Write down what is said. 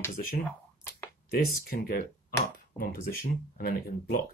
Position. This can go up one position, and then it can block.